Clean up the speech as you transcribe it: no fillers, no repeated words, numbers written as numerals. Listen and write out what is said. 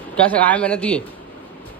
क्या सिखाया मैंने तुझे?